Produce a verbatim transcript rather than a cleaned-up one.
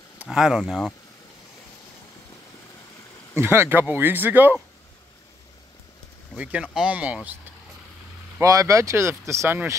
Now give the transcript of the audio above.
I don't know. A couple weeks ago? We can almost. Well, I bet you if the sun was